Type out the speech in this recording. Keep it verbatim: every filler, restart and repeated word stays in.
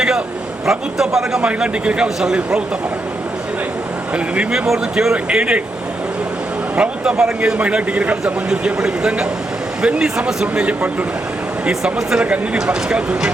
ఇక ప్రభుత్వ పరంగా మహిళా డిగ్రీ కళాశాల లేదు. ప్రభుత్వ పరంగా రివ్యూ బోర్డు కేవలం ఎయిడెడ్. ప్రభుత్వ పరంగా ఏది మహిళా డిగ్రీ కళాశాల మంజూరు చేయబడే విధంగా ఇవన్నీ సమస్యలు ఉన్నాయని చెప్పంటున్నా. ఈ సమస్యలకు అన్నిటి పరిష్కారం చూపి.